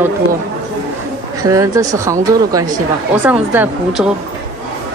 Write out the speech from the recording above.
多，可能这是杭州的关系吧。我上次在湖州。